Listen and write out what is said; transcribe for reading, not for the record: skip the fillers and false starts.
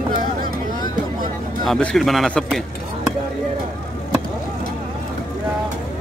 हाँ, बिस्किट बनाना सबके।